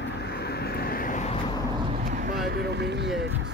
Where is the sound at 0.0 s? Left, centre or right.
Left.